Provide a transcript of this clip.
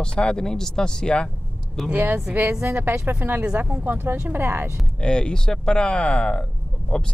Calçada e nem distanciar do E às vezes ainda pede para finalizar com o controle de embreagem. Isso é para